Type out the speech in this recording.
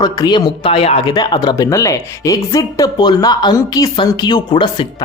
ಪ್ರಕ್ರಿಯೆ ಮುಕ್ತಾಯ ಆಗಿದೆ. ಅದರ ಬೆನ್ನಲ್ಲೇ ಎಕ್ಸಿಟ್ ಪೋಲ್ನ ಅಂಕಿ ಸಂಖ್ಯೆಯೂ ಕೂಡ ಸಿಗ್ತಾ.